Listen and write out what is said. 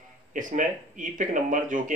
इसमें EPIC number जो कि